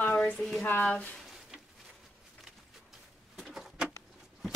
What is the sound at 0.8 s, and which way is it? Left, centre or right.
Speech, centre.